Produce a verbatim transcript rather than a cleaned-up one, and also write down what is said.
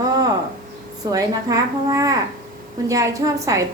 ก็สวยนะคะ เพราะว่าคุณยายชอบใส่